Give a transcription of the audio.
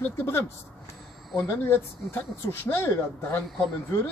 Gebremst. Und wenn du jetzt einen Tacken zu schnell da dran kommen würdest,